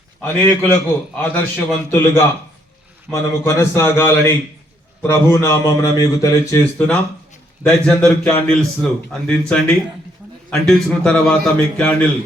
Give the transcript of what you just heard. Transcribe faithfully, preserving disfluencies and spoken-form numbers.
అనేకులకు ఆదర్శవంతులుగా మనము కొనసాగాలని ప్రభు నామమున మీకు తెలియజేస్తున్నాం. దయచేసి అందరూ క్యాండిల్స్ అందించండి. అంటించుకున్న తర్వాత మీ క్యాండిల్.